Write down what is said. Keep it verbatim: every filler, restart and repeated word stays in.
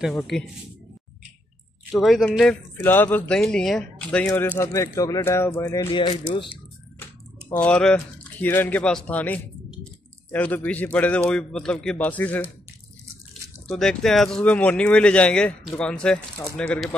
बाकी तो गाइस हमने फ़िलहाल बस दही लिए हैं, दही और ये साथ में एक चॉकलेट है और भाई ने लिया एक जूस, और खीरा इनके पास था नहीं, एक दो पीस ही पड़े थे वो भी मतलब कि बासी से। तो देखते हैं, तो सुबह मॉर्निंग में ले जाएंगे दुकान से अपने घर के पास।